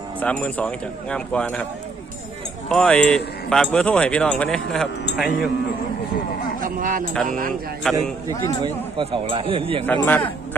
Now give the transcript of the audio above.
32,000จะงามกว่านะครับ พ่อไอ้ฝากเบอร์โทรให้พี่น้องคนนี้นะครับ ให้อยู่ คัน จะกินหวยก็เท่าไรเลี้ยง คันมาก